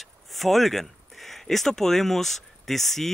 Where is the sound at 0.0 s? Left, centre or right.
Centre.